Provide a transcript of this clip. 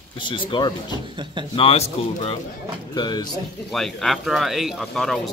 It's just garbage. Nah, it's cool, bro. Cause like after I ate, I thought I was.